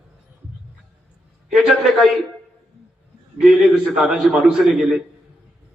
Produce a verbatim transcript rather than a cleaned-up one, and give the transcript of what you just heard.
याच्यातले काही गेले, जसे तानाजी मालुसरे गेले.